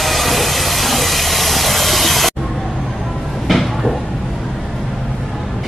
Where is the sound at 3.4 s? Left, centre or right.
Centre.